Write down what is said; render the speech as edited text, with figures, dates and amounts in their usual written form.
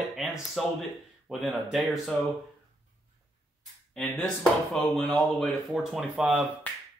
And sold it within a day or so. And this mofo went all the way to 425.